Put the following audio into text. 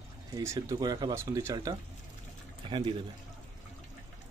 এই সেদ্ধ করে রাখা বাসমতি চালটা এখানে দিয়ে দেবে।